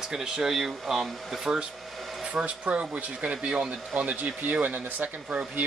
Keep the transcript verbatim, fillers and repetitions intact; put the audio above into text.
It's gonna show you um, the first first probe, which is gonna be on the on the G P U, and then the second probe here.